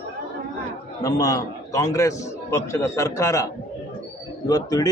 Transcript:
ನಮ್ಮ ಕಾಂಗ್ರೆಸ್ ಪಕ್ಷದ ಸರ್ಕಾರ ಇವತ್ತು ಇಡೀ.